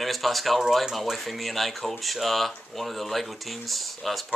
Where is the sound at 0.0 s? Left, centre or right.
Centre.